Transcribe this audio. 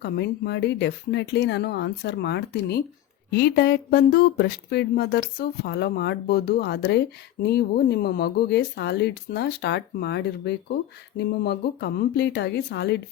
Comment ಮಾಡಿ, definitely ನಾನು answer ಮಾಡ್ತೀನಿ. ಈ ಡಯಟ್ ಬಂದು breast feed mother's follow ಮಾಡ್ಬೋದು. ಆದರೆ ನೀವು ನಿಮ್ಮ ಮಗುಗೆ ಸಾಲಿಡ್ಸ್ನ ಸ್ಟಾರ್ಟ್ ಮಾಡಿರಬೇಕು. ನಿಮ್ಮ ಮಗು ಕಂಪ್ಲೀಟಾಗಿ ಸಾಲಿಡ್.